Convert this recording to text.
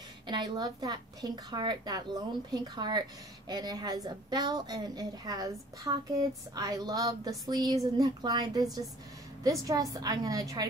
And I love that pink heart, that lone pink heart, and it has a belt and it has pockets. I love the sleeves and neckline. This dress, I'm gonna try to